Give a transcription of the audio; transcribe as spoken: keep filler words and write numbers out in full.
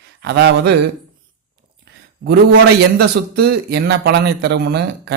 அதாவது குருவோட எந்த சுத்து என்ன பலனை தரும்னு.